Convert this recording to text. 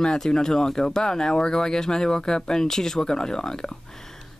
Matthew not too long ago. About an hour ago, I guess, Matthew woke up, and she just woke up not too long ago.